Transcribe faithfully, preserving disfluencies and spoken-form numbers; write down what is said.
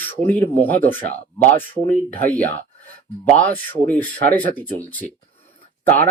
শনির মহাদশা বা শনির ঢাইয়া বা শনির সাড়ে সাতি চলছে, তারা।